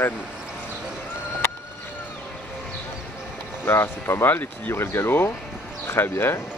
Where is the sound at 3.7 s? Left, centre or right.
Left.